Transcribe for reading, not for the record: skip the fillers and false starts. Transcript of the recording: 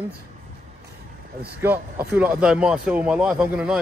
And Scott, I feel like I've known Marcel all my life. I'm going to know.